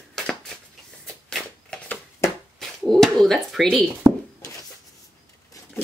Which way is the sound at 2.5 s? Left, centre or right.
Centre.